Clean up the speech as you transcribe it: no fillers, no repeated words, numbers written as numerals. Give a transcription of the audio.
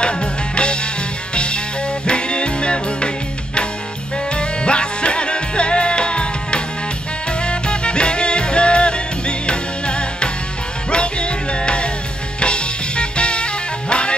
Faded memories of our sad affair. They keep hurting me like broken glass.